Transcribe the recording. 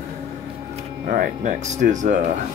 Alright, next is